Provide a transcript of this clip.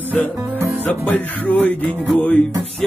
За большой деньгой все.